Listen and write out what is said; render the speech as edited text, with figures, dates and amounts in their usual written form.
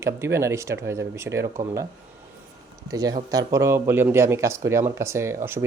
Up দিবেন আর start হয়ে যাবে, বিষয়টা এরকম না। তো যাই হোক, তারপরও ভলিউম দিয়ে আমি কাজ করি, আমার কাছে অসুবিধা।